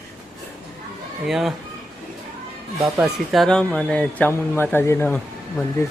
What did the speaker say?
અહીંયા બાપા સીતારામ અને ચામુંડ માતાજીનું મંદિર.